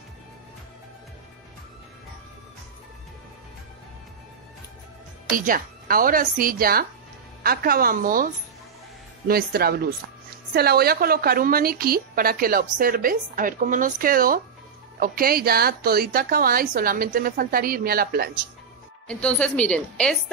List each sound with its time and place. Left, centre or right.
5.3 s a woman's voice: right
9.3 s a woman's voice: right
19.0 s a woman's voice: centre